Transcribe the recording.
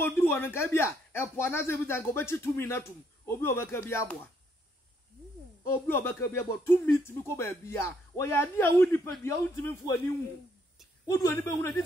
Oduru hɔ no, nka bi a ɛpo anaasɛ ebi sa nka ɔbɛkyi tumi no atum. Obi a ɔbɛka bi aboa. Obi a ɔbɛka bi aboa. Tumi tumi kɔ baabi a wɔyɛ adeɛ a wo nipadua wontumi mfo w'ani nhu. Wode w'ani bɛhunu adi.